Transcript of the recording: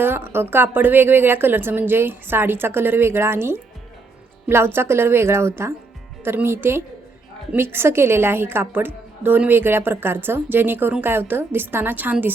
कापड वेगवेगळ्या कलरचं, म्हणजे साडीचा कलर वेगळा आणि ब्लाऊजचा कलर वेगळा होता, तर मी इथे मिक्स केलेलं आहे कापड दोन वेगळ्या प्रकारचं, जेणेकरून काय होतं, दिसताना छान दिसतं.